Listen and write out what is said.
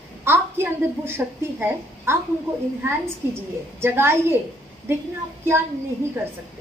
आपके अंदर वो शक्ति है, आप उनको इन्हांस कीजिए, जगाइए, देखना आप क्या नहीं कर सकते।